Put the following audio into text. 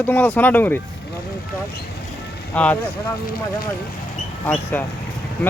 তোমাদের সোনাডুঙ্গরি। আচ্ছা আচ্ছা।